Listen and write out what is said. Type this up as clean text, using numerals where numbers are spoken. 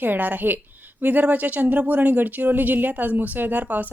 खेळणार आहे. विदर्भाच्या चंद्रपूर आणि गडचिरोली जिल्ह्यात आज मुसळधार पावसाचा.